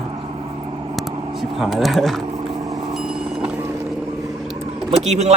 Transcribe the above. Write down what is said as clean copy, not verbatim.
ชิบหายแล้ว เมื่อกี้เพิ่ง